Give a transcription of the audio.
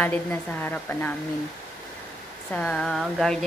Na sa harapan namin. Sa garden.